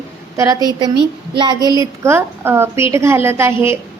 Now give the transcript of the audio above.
तर आता इथं मी लागेल इतकं पीठ घालत आहे.